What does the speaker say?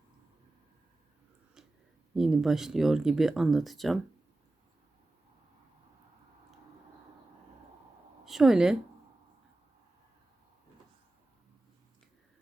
Yeni başlıyor gibi anlatacağım. Şöyle.